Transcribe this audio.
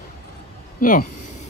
Ja.